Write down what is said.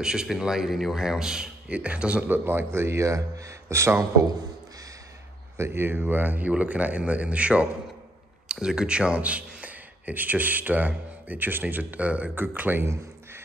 It's just been laid in your house. It doesn't look like the sample that you were looking at in the shop. There's a good chance it just needs a good clean.